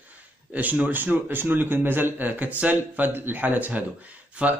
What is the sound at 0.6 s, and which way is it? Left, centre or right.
A man's voice, right.